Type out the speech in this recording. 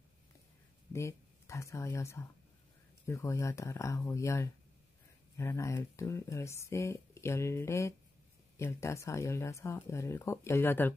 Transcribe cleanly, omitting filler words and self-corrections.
넷, 다섯, 여섯, 일곱, 여덟, 아홉, 열, 열하나, 열둘, 열세, 열넷, 열다섯, 열여섯, 열일곱, 열여덟.